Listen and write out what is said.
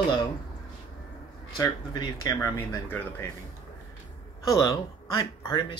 Hello. Start the video camera on me and then go to the painting. Hello, I'm Artemis.